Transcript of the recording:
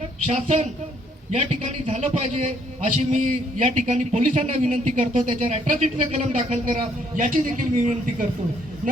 शासन या ठिकाणी झालं पाहिजे अशी मी या ठिकाणी पोलिसांना विनंती करतो. त्याच्यावर ॲट्रॉसिटीचा कलम दाखल करा याची देखील मी विनंती करतो.